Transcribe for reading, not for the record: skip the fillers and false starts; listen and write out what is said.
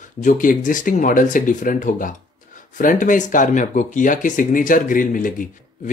जो कि existing model से डिफरेंट होगा। फ्रंट में इस कार में आपको किया की सिग्नेचर ग्रिल मिलेगी।